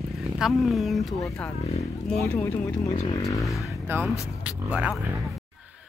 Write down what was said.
Tá muito lotado. Muito, muito, muito, muito, muito. Então, bora lá.